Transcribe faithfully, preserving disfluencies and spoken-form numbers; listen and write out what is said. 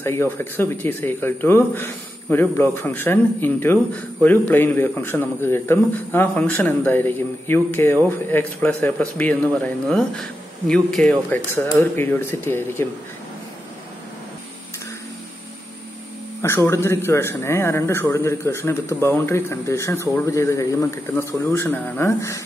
Psi of x which is equal to ഒരു block function into ഒരു plain wave function നമുക്ക് കിട്ടും. ആ ഫംഗ്ഷൻ എന്തായിരിക്കും? U k of x plus a plus b എന്ന് പറയുന്നത് U K of X, അതൊരു പീരിയോഡിസിറ്റി ആയിരിക്കും. ആ ഷ്രോഡിഞ്ചർ ഇക്വേഷനെ, ആ രണ്ട് ഷ്രോഡിഞ്ചർ ഇക്വേഷനെ വിത്ത് boundary condition solve ചെയ്ത് കഴിയുമ്പോൾ കിട്ടുന്ന സൊല്യൂഷനാണ്.